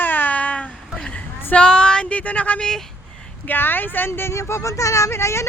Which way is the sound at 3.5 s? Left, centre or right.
Left.